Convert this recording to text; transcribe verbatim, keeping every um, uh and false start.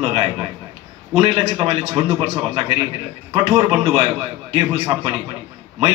लगाएको, उनीहरूलाई चाहिँ तपाईँले छोड्नुपर्छ भन्दाखेरि कठोर बन्नुभयो डेफो साहब पनि। मैले।